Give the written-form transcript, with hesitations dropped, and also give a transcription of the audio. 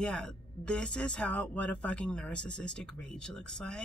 Yeah, this is what a fucking narcissistic rage looks like.